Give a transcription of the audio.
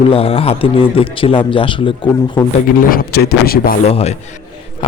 হাতে নিয়ে দেখছিলাম যে আসলে কোন ফোনটা কিনলে সবচাইতে বেশি ভালো হয়।